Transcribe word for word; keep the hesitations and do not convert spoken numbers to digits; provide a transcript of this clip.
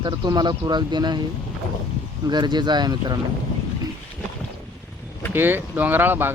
तर तुम्हाला खुराक देणं हे गरजेचं आहे मित्रांनो. हे डोंगराळ भाग.